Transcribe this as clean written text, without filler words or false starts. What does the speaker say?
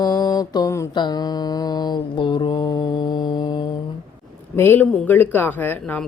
أنتم تنظرون. மேலும் உங்களுக்காக நாம்